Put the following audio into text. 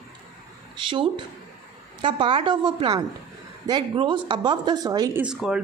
Shoot, the part of a plant that grows above the soil is called